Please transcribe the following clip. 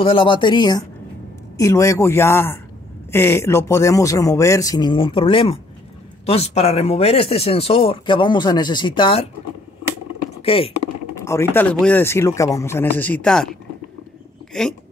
De la batería y luego ya lo podemos remover sin ningún problema. Entonces, para remover este sensor, ¿qué vamos a necesitar? Ok, ahorita les voy a decir lo que vamos a necesitar. Okay.